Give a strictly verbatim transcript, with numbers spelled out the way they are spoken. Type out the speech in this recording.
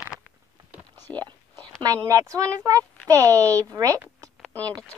So yeah. My next one is my favorite, and it's